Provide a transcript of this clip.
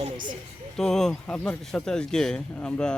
তো আপনার সাথে আজকে আমরা